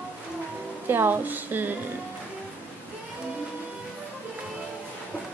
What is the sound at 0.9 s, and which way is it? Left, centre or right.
Speech, right.